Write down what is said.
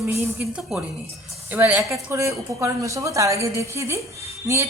মিহিন কিন্তু করিনি। এবার এক এক করে উপকরণ মেশাবো, তার আগে দেখিয়ে দিই। নিয়ে।